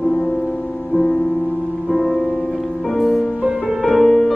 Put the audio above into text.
(no speech)